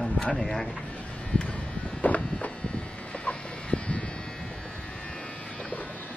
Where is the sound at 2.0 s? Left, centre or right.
Left.